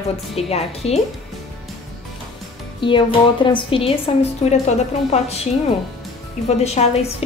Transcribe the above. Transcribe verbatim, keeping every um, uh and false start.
Vou desligar aqui e eu vou transferir essa mistura toda para um potinho e vou deixar ela esfriar.